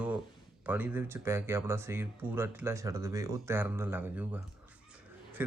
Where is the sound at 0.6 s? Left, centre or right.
Centre.